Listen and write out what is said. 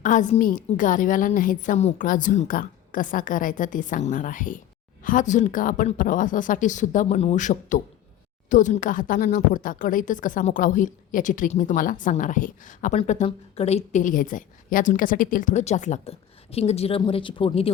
आज मी गारव्याला न्यायचा मोकळा झुणका कसा करायचा ते सांगणार आहे. हा झुणका आपण प्रवासासाठी सुद्धा बनवू शकतो. तो झुणका हातानं न फोडता कढईतच कसा मोकळा होईल याची ट्रिक मी तुम्हाला सांगणार आहे. आपण प्रथम कढईत तेल घ्यायचं आहे. या झुणक्यासाठी तेल थोडं जास्त लागतं. हिंग, जिरं, मोहऱ्याची फोडणी देऊन.